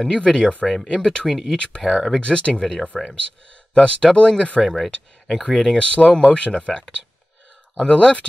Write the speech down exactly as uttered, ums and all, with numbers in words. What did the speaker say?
A new video frame in between each pair of existing video frames, thus doubling the frame rate and creating a slow motion effect. On the left,